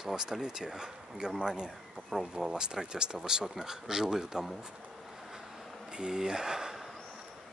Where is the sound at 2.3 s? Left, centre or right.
Centre.